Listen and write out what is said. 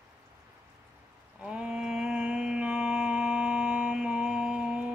Om Namo.